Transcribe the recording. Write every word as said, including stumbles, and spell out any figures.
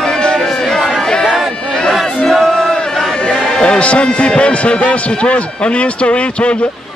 Uh, some people said us it was only history, it was.